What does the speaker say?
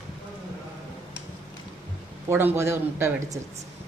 போடும்போதே ஒரு முட்டை வெடிச்சிருச்சு.